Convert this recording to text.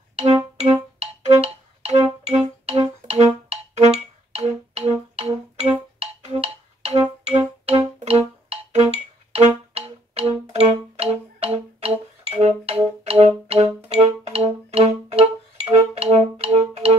(no speech)